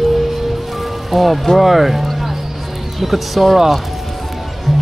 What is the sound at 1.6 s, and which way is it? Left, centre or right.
Speech, centre.